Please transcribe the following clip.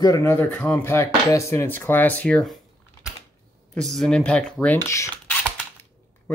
Got another compact best in its class here. This is an impact wrench.